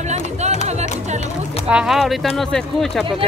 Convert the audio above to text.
Hablando y todo, no se va a escuchar la música. Ajá, ahorita no se escucha porque